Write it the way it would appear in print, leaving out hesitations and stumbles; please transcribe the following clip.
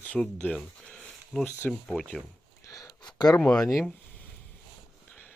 Ден. Ну, з цим потім. В кармані.